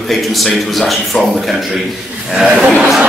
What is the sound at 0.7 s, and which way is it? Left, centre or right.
Speech, centre.